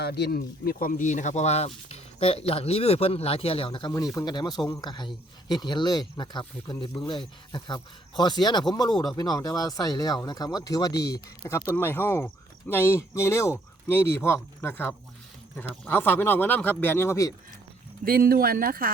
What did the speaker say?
ดินมีความดีนะครับ เพราะว่าก็อยากรีวิวให้เพิ่นหลายเที่ยแล้วนะครับมื้อนี้เพิ่นก็ได้มาส่งก็ให้เห็นเลยนะครับให้เพิ่นได้เบิ่งเลยนะครับข้อเสียนะผมบ่รู้ดอกพี่น้องแต่ว่าใส่แล้วนะครับก็ถือว่าดีนะครับต้นไม้เฮาใหญ่ใหญ่เร็วใหญ่ดีพร้อมนะครับ เอาฝากพี่น้องไว้นำครับแบรนด์ยังครับพี่ ดินนวลนะคะ